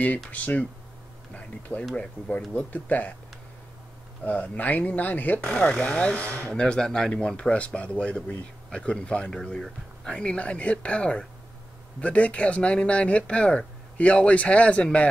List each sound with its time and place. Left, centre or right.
0.0 s speech: left
2.5 s speech: left
4.2 s speech: left
9.3 s speech: centre